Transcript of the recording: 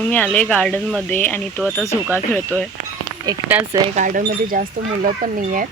मी आले गार्डनमध्ये आणि तो आता झोका खेळतोय, एकटाच आहे. गार्डनमध्ये जास्त मुलं पण नाही आहेत.